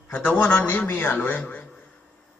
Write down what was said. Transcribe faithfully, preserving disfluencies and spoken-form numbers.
ဟတဝနာနေမီရလွဲ။